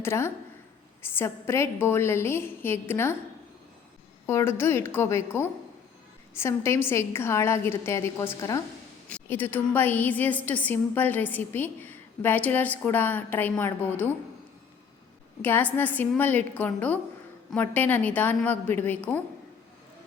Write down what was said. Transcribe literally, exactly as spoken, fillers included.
ನಂತರ ಸಪ್ರೇಟ್ ಬೌಲಲ್ಲಿ ಎಗ್ನ ಒಡೆದು ಇಟ್ಕೋಬೇಕು. ಸಮ್ಟೈಮ್ಸ್ ಎಗ್ ಹಾಳಾಗಿರುತ್ತೆ, ಅದಕ್ಕೋಸ್ಕರ. ಇದು ತುಂಬ easiest simple recipe, bachelors ಕೂಡ ಟ್ರೈ ಮಾಡ್ಬೋದು. ಗ್ಯಾಸ್ನ ಸಿಮ್ಮಲ್ಲಿ ಇಟ್ಕೊಂಡು ಮೊಟ್ಟೆನ ನಿಧಾನವಾಗಿ ಬಿಡಬೇಕು.